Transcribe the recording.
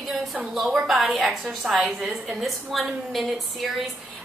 Doing some lower body exercises in this 1 minute series.